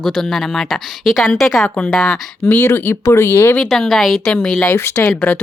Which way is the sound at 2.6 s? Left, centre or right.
Left.